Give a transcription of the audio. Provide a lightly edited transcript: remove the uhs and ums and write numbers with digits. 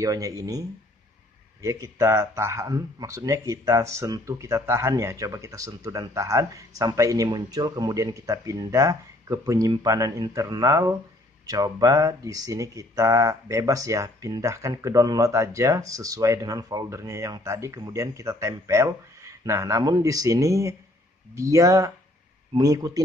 Videonya ini ya, kita tahan, maksudnya kita sentuh, kita tahan ya. Coba kita sentuh dan tahan sampai ini muncul, kemudian kita pindah ke penyimpanan internal. Coba di sini kita bebas ya, pindahkan ke download aja sesuai dengan foldernya yang tadi, kemudian kita tempel. Nah, namun di sini dia mengikuti.